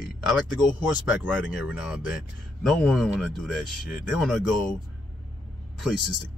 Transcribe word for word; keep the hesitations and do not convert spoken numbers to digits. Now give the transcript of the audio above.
I like to go horseback riding every now and then. No woman wanna do that shit. They wanna go places to